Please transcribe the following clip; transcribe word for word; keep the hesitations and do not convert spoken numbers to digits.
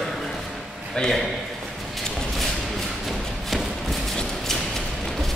Поехали.